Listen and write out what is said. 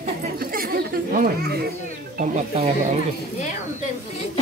ᱟᱢ ᱟᱛᱟᱝ ᱟᱢ ᱜᱮ᱾